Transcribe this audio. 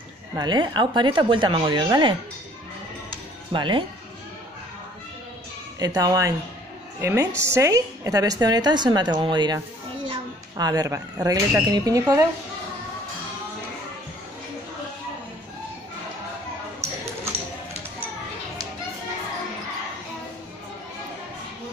Bale, hau pareta buelta emango diot, bale? Bale. Eta orain, hemen 6 eta beste honetan zenbat egongo dira? Lau. A ber, ba, erregletakin ipiniko dugu.